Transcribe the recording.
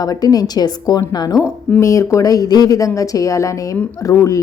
కాబట్టి నేను చేసుకుంటున్నాను. మీరు కూడా ఇదే విధంగా చేయాలని ఏం రూల్.